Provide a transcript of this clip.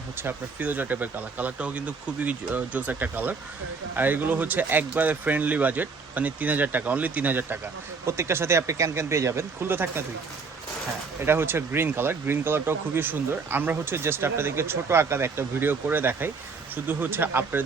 হচ্ছে আপনার ফিরোজা টাইপের কালার, কালারটাও কিন্তু খুবই জোস একটা কালার। আর এগুলো হচ্ছে একবারে ফ্রেন্ডলি বাজেট, মানে 3000 টাকা, অনলি 3000 টাকা। প্রত্যেকটার সাথে আপনি can can পেয়ে যাবেন। খুলতে থাক না তুই। হ্যাঁ, এটা হচ্ছে green colour, green কালারটাও খুবই সুন্দর। আমরা হচ্ছে জাস্ট আপনাদেরকে ছোট আকারে একটা ভিডিও করে দেখাই, শুধু হচ্ছে আপনাদের।